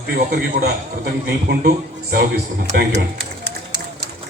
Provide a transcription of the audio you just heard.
ప్రతి ఒక్కరికి కూడా కృతజ్ఞతలు తెలుపుకుంటూ సెలవు తీసుకుంటున్నాను. Thank you అండి.